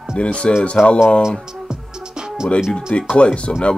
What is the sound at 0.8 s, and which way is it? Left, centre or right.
Speech, left.